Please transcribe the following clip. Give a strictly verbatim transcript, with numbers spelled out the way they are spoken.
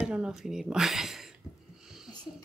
I don't know if you need more.